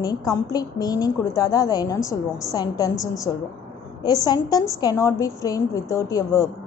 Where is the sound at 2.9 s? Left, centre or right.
Centre.